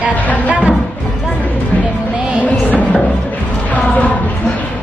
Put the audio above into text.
단단해지기 때문에.